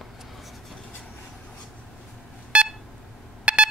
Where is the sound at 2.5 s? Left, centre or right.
Right.